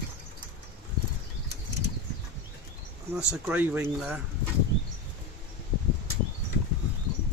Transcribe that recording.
And that's a grey wing there.